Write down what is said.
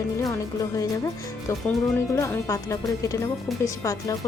নিলে অনেকগুলো হয়ে যাবে। তো কুমড়োনিগুলো আমি পাতলা করে কেটে নেবো, খুব বেশি পাতলা।